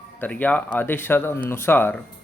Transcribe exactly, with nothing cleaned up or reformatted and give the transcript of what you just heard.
तर या आदेशानुसार.